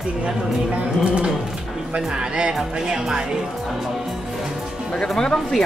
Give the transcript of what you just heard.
จริงครับตรงนี้แม่ง มีปัญหาแน่ครับถ้าแง่ออกมานี่ มันก็ต้องเสีย